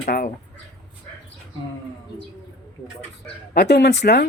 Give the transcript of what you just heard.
Tao. 2 months na. Ah, 2 months lang?